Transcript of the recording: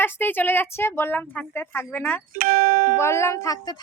আসতেই চলে যাচ্ছে। বললাম থাকতে, থাকবে না, বললাম থাকতে।